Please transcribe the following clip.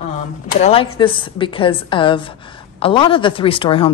But I like this because of a lot of the three-story homes.